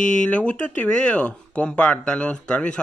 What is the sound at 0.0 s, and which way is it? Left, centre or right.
Speech, left.